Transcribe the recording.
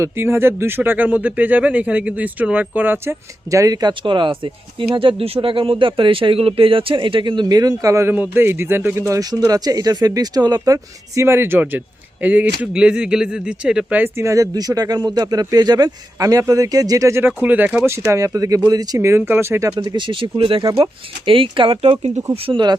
3200 টাকার মধ্যে পেয়ে যাবেন। এখানে কিন্তু স্টোন ওয়ার্ক করা আছে, জারির কাজ করা আছে। 3200 টাকার মধ্যে আপনার এই শাড়িগুলো পেয়ে যাচ্ছেন। এটা কিন্তু মেরুন কালারের মধ্যে, এই ডিজাইনটা কিন্তু অনেক সুন্দর আছে। এটার ফেব্রিক্সটা হলো আপনার সিমারি জর্জেট। এই যে একটু গ্লেজি গ্লেজি দিচ্ছে। এটা প্রাইস 3200 টাকার মধ্যে আপনারা পেয়ে যাবেন। আমি আপনাদেরকে যেটা যেটা খুলে দেখাবো সেটা আমি আপনাদেরকে বলে দিচ্ছি। মেরুন কালার শাড়িটা আপনাদেরকে শেষে খুলে দেখাবো। এই কালারটাও কিন্তু খুব সুন্দর আছে।